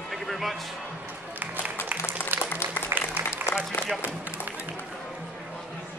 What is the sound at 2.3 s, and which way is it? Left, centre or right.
Applause, right.